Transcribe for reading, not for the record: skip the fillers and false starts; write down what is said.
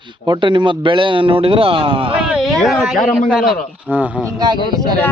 ಒಟ್ಟು ನಿಮ್ಮ ಬೆಳೆ ನೋಡಿದ್ರೆ. ಹಾಂ ಹಾಂ. ಹಿಂಗಾಗಿ.